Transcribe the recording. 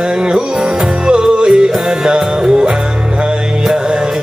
呜哦咿啊那乌安嗨。